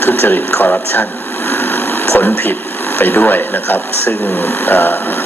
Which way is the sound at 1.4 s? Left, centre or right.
Left.